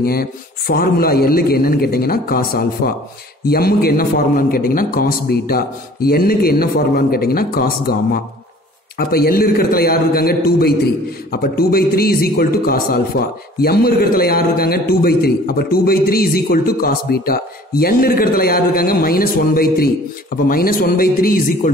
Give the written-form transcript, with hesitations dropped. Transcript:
Formula எல்லுக்கு என்னன்னு கேட்டிங்கன்னா cos alpha, எம்முக்கு என்ன ஃபார்முலான்னு கேட்டிங்கன்னா காஸ் பீட்டா, என்னுக்கு என்ன ஃபார்முலான்னு கேட்டிங்கன்னா காஸ் காமா. அப்போ எல் இருக்கிறதுல யார் இருக்காங்க? 2/3. அப்போ 2/3 is equal to cos alpha. M இருக்கிறதுல யார் இருக்காங்க? 2/3. அப்போ 2/3 is equal to cos beta. N இருக்கிறதுல யார் இருக்காங்க? -1/3. அப்போ -1/3 is equal.